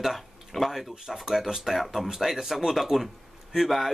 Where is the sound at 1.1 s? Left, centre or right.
Centre.